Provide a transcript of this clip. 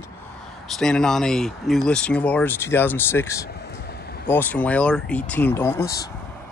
Standing on a new listing of ours, 2006 Boston Whaler 18 Dauntless.